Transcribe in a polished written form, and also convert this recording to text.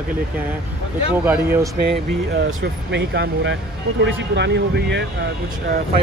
के लेके आए हैं। एक वो गाड़ी है, उसमें भी स्विफ्ट में ही काम हो रहा है, वो थोड़ी सी पुरानी हो गई है, कुछ 5।